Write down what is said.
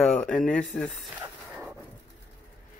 And this is